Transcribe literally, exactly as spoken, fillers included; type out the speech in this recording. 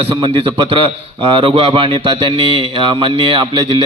संबंधीचं पत्र अ, रघु आबा आणि तात्यांनी अ, माननीय आपल्या जिल्ह्या.